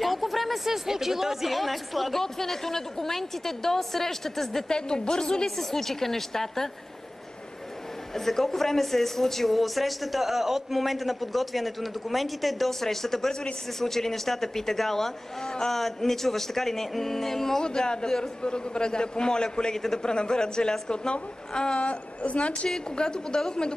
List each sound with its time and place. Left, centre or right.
0.0 s a sound: centre
0.7 s a woman's voice: centre
4.6 s a man's voice: centre
8.1 s a woman's voice: centre
17.6 s a man's voice: centre
21.7 s a woman's voice: left
22.8 s a man's voice: centre